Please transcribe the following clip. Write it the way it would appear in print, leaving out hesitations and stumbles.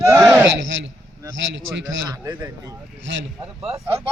Hello hello hello, check, hello hello.